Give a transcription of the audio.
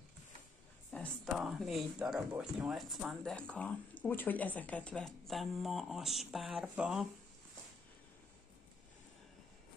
Ezt a 4 darabot 80 deka. Úgyhogy ezeket vettem ma a Sparba.